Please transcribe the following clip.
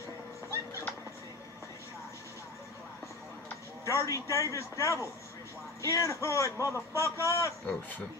Dirty Davis Devils. In hood, motherfuckers! Oh shit.